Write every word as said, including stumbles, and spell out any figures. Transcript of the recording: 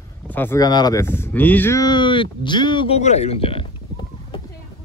さすが奈良です。にじゅう、じゅうごぐらいいるんじゃない？